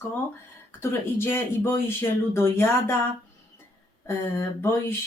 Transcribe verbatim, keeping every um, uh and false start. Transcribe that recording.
Które idzie i boi się ludojada, boi się.